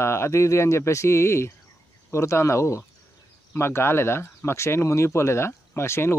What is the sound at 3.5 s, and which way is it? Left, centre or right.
Speech, left.